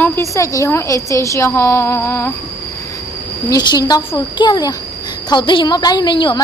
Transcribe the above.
Hoob phij xej ces yog hoob es txias zias ho, yus tsis nto fws kiag li. Thaum twg yus mob plab yug me nyuam mas.